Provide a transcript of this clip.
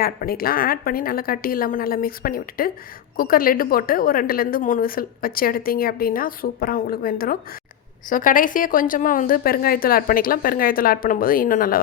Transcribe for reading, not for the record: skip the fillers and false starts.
Add பண்ணிக்கலாம். Add பண்ணி நல்லா கட்டி இல்லாமல் நல்லா மிக்ஸ் பண்ணி விட்டுட்டு குக்கர் லிட்டு போட்டு ஒரு 2லேருந்து 3 விசில் வச்சு எடுத்தீங்க அப்படின்னா சூப்பராக உங்களுக்கு வெந்துடும். ஸோ கடைசியாக கொஞ்சமாக வந்து பெருங்காயத்தூள் ஆட் பண்ணிக்கலாம். பெருங்காயத்தூள் ஆட் பண்ணும்போது இன்னும் நல்லா.